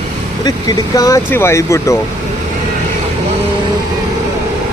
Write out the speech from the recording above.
ഒരു കിടുക്കാച്ചി വൈബ് കേട്ടോ.